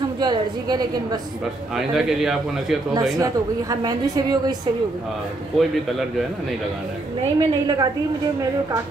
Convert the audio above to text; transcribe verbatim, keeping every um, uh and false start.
मुझे एलर्जी है, लेकिन बस बस आइंदा के लिए आपको नसीहत हो गई ना। नसीहत हो गई, हाँ, मेहंदी से भी हो गई, इससे भी हो गई। हाँ, तो कोई भी कलर जो है ना नहीं लगाना है। नहीं, मैं नहीं लगाती, मुझे मेरे।